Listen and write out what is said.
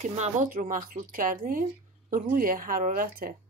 که مواد رو مخلوط کردیم، روی حرارت.